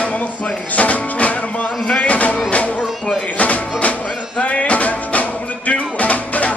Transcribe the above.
On my face, slander my name all over the place. I'll do anything that you want to do. But I